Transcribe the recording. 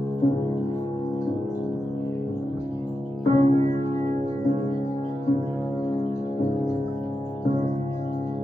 (no speech)